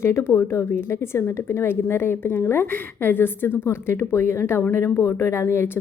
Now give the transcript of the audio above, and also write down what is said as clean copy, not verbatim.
വീട്ടിലോട്ട് പോയിട്ടോ. വീട്ടിലൊക്കെ ചെന്നിട്ട് പിന്നെ വൈകുന്നേരം ആയപ്പോൾ ഞങ്ങൾ ജസ്റ്റ് ഒന്ന് പുറത്തോട്ട് പോയി, ടൗൺ വരെ പോയിട്ട് വരാമെന്ന് വിചാരിച്ചു.